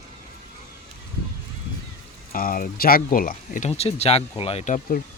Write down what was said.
আর জাগ গলা, এটা হচ্ছে জাগ গলা, এটা আপনার।